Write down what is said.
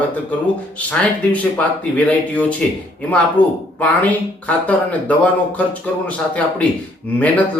વાવેતર કરવું. 60 દિવસે પાકતી વેરાયટીઓ છે, એમાં આપણું પાણી, ખાતર અને દવાનો ખર્ચ કરવો અને સાથે આપણી મહેનત.